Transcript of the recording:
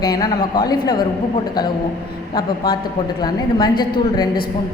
ஏன்னா நம்ம காலிஃப்ளவர் உப்பு போட்டு கழுவுவோம், அப்போ பார்த்து போட்டுக்கலான்னு. இது மஞ்சத்தூள் 2 ஸ்பூன்.